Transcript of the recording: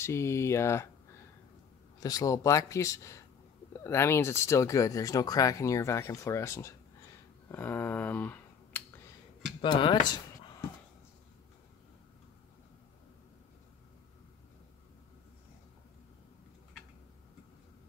See this little black piece? That means it's still good. There's no crack in your vacuum fluorescent. But